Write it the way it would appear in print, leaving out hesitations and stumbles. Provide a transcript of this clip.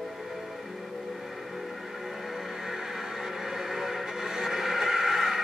(no speech)